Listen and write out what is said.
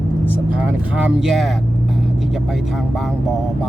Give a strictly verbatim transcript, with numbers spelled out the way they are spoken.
สะพานข้ามแยกที่จะไปทางบางบ่อบ